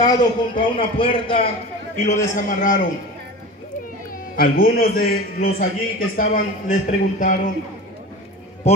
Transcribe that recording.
Junto a una puerta y lo desamarraron. Algunos de los allí que estaban les preguntaron: ¿por